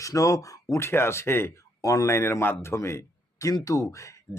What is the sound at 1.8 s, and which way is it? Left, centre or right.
Speech, left.